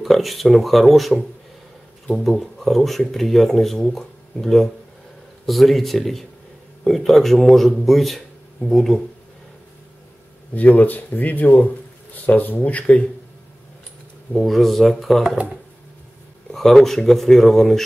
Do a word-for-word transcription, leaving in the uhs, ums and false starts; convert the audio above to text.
Качественным, хорошим, чтобы был хороший, приятный звук для зрителей. Ну и также, может быть, буду делать видео с озвучкой уже за кадром. Хороший гофрированный.